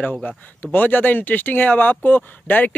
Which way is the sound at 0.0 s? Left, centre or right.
Left.